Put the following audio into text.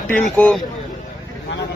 Team को।